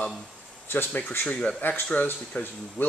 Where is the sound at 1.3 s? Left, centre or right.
Left.